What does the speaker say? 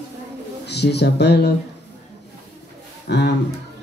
She's a pilot.